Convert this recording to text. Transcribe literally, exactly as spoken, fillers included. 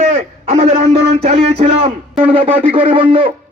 আমাদের আন্দোলন চালিয়েছিলাম, জনতা পার্টি করে বলল।